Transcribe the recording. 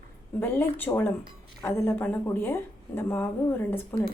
வெள்ளைச்சோளம் அதில் பண்ணக்கூடிய இந்த மாவு ஒரு 2 ஸ்பூன்.